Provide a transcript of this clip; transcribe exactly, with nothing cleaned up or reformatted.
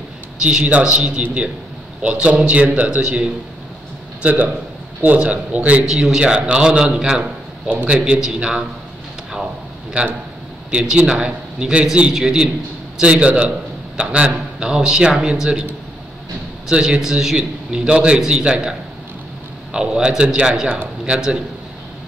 继续到 C 顶点，我中间的这些这个过程我可以记录下来。然后呢，你看我们可以编辑它。好，你看点进来，你可以自己决定这个的档案，然后下面这里这些资讯你都可以自己再改。好，我来增加一下，好，你看这里。